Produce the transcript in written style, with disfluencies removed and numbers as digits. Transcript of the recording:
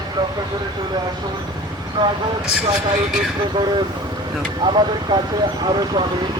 লক্ষ্য করে চলে আসুন, নগদ টাকায় বিক্রি করুন। আমাদের কাছে আরো পাবেন।